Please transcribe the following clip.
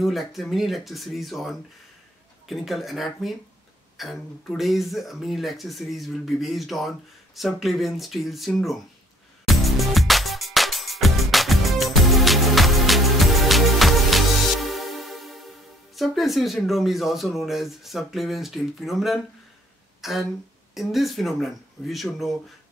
New lecture, mini lecture series on clinical anatomy, and today's mini lecture series will be based on subclavian steal syndrome. Subclavian steal syndrome is also known as subclavian steal phenomenon, and in this phenomenon we should know